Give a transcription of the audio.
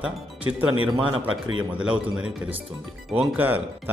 చిత్ర నిర్మాణ ప్రక్రియ మొదలవుతుందని తెలుస్తుంది. ఓంకార్.